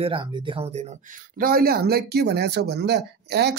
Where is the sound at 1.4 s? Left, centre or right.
Right.